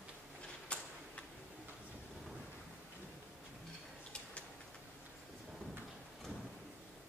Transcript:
(no speech)